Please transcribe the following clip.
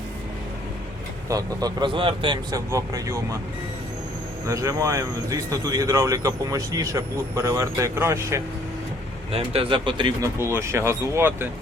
Так, отак розвертаємося в два прийоми. Нажимаємо. Звісно, тут гідравліка помощніша, плуг перевертає краще. На МТЗ потрібно було ще газувати.